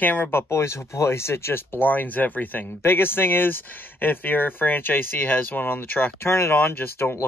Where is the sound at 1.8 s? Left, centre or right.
Left.